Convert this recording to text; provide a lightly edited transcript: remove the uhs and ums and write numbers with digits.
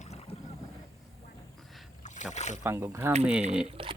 กับฝั่งตรงข้ามนี่